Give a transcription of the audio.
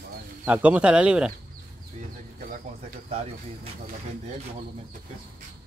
¿A cómo está la libra? Fíjese que hay que hablar con el secretario, fíjese, la vende él, yo solo 20 pesos.